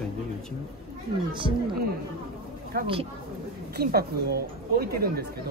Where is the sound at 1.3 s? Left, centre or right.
Centre.